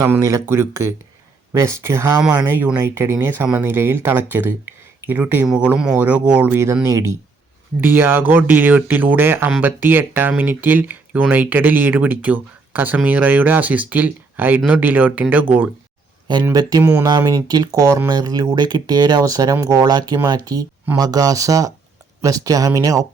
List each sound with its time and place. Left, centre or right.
0.0 s speech: right; by 6.5 s centre
6.5 s speech: right
7.8 s speech: right
16.3 s speech: right
16.8 s speech: right
17.2 s speech: right
19.8 s speech: right